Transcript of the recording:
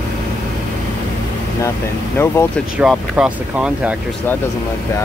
Nothing. No voltage drop across the contactor, so that doesn't look bad.